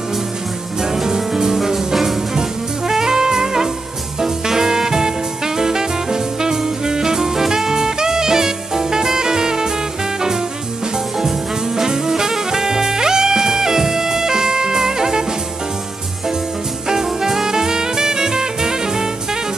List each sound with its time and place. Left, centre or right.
1.0 s music: centre
5.6 s jazz: centre
11.1 s music: centre
16.9 s music: centre